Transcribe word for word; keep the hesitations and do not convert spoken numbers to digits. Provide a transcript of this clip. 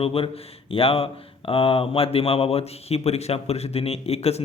या माध्यमाबाबत ही परीक्षा परिषदेने एकच.